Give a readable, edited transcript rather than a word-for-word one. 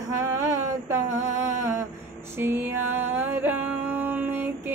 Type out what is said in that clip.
विधाता, सिया राम के।